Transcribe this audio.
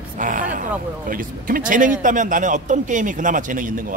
못하겠더라고요. 알겠습니다. 그러면 재능 있다면 나는 어떤 게임이 그나마 재능 있는 것